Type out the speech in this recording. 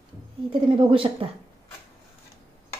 इथे तुम्ही बघू शकता.